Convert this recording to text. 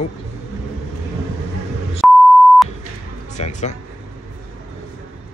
Oh. Sensor.